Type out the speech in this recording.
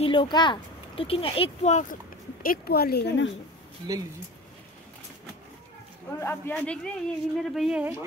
Kilo का तो कितना? एक पुआ लेगा ना? ले लीजिए। और आप यहाँ देख रहे हैं, ये मेरे भैया है।